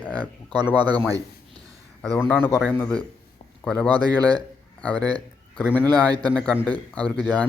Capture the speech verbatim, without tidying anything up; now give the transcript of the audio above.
കൊലപാതകമായി. അതുകൊണ്ടാണ് പറയുന്നത്, കൊലപാതകികളെ അവരെ ക്രിമിനലായി തന്നെ കണ്ട് അവർക്ക് ജാമ്യം.